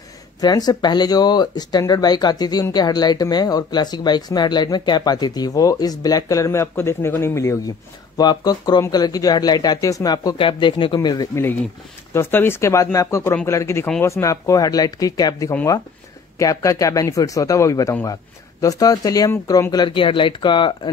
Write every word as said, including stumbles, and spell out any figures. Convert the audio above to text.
Friends, पहले जो standard bike आती थी उनके हेडलाइट में और क्लासिक बाइक्स में हेडलाइट में कैप आती थी, वो इस ब्लैक कलर में आपको देखने को नहीं मिली होगी। वो आपको क्रोम कलर की जो हेडलाइट आती है उसमें आपको कैप देखने को मिल, मिलेगी। दोस्तों अभी इसके बाद मैं आपको क्रोम कलर की दिखाऊंगा, उसमें आपको हेडलाइट की कैप दिखाऊंगा, कैप का क्या बेनिफिट्स होता है वो भी बताऊंगा। दोस्तों चलिए हम क्रोम कलर की हेडलाइट का।